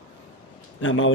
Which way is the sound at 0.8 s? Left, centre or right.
Left.